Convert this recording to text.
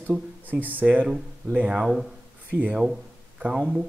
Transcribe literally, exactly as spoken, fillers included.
Sincero, leal, fiel, calmo.